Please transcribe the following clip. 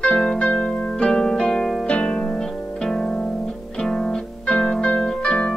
(no speech)